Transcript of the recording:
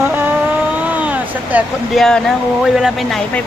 สแต็กคนเดียวนะ โอ้ย เวลาไปไหนไป